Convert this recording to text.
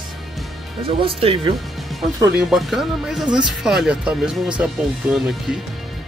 Mas eu gostei, viu? Controlinho bacana, mas às vezes falha, tá? Mesmo você apontando aqui.